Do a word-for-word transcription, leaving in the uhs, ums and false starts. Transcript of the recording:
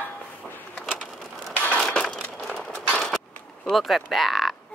Look at that.